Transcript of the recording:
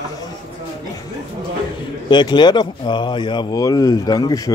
Erklär doch. Ah, jawohl, Dankeschön.